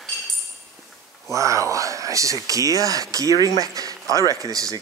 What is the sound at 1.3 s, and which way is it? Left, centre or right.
Speech, right.